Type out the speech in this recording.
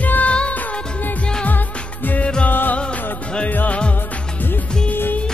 रात नजात, ये रात हयात। इसी।